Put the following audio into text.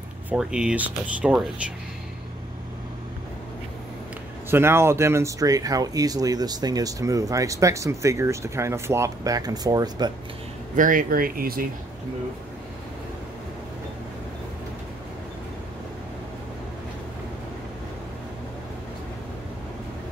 for ease of storage. So now I'll demonstrate how easily this thing is to move. I expect some figures to kind of flop back and forth, but very, very easy to move.